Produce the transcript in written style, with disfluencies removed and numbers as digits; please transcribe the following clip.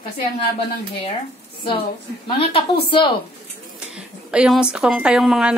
Kasi ang haba ng hair. So, mga kapuso. Yung, kung kayong mga